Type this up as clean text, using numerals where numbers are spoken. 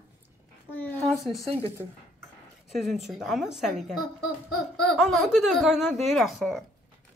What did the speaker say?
Hansını istəsən götür. Sözün üçündür, amma səliqə. Ana, o qədər qaynar deyil axı.